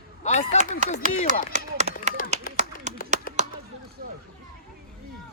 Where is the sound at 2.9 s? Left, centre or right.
Right.